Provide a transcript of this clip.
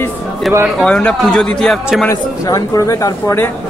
এবার অয়নরা পুজো দিতে যাচ্ছে, মানে স্নান করবে তারপরে।